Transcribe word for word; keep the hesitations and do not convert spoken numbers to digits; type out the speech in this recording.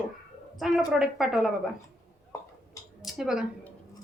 चांगला प्रोडक्ट पाठवला बाबा. हे बघा.